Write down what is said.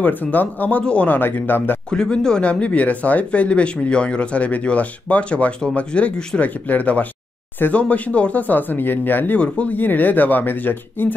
Everton'dan Amadou Onana gündemde. Kulübünde önemli bir yere sahip ve 55 milyon euro talep ediyorlar. Barça başta olmak üzere güçlü rakipleri de var. Sezon başında orta sahasını yenileyen Liverpool yeniliğe devam edecek.